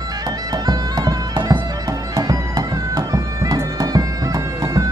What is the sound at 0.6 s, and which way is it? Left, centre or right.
Bagpipes, right.